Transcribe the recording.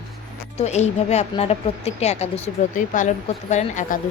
তো এইভাবে আপনারা প্রত্যেকটি একাদশী ব্রতই পালন করতে পারেন। একাদশী।